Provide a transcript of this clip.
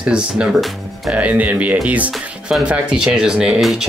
His number in the NBA. Fun fact, he changed his name.